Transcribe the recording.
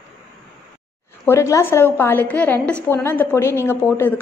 ஒரு கிளாஸ் அளவு பாலுக்கு 2 ஸ்பூனுனா அந்த பொடியை நீங்கள் போட்டு.